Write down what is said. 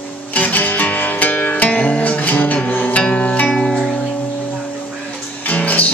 Ever alone.